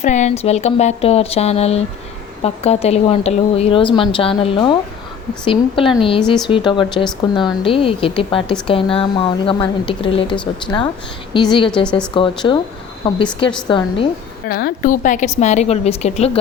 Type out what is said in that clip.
Friends, welcome back to our channel Pakka Telugu వంటలు. ఈరోజు మన ఛానల్లో simple and easy sweet ఒకటి చేసుకుందామండి. కిట్టి పార్టీస్కైనా మామూలుగా మన ఇంటికి రిలేటివ్స్ వచ్చినా ఈజీగా చేసేసుకోవచ్చు. బిస్కెట్స్తో అండి. ఇక్కడ 2 ప్యాకెట్స్ మ్యారీగోల్డ్ బిస్కెట్లు.